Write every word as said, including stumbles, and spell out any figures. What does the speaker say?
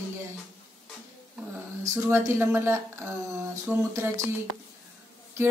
आहे. सुरुवातीला मला स्वमूत्राची.